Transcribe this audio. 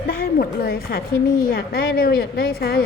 ได้หมดเลยค่ะที่นี่อยากได้เร็วอยากได้ช้า